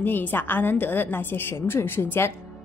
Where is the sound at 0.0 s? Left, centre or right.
Left.